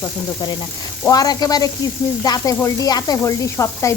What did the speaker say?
পছন্দ করে না। ওর একেবারে কিশমিশ দাঁতে হলদি আতে হলদি সবটাই।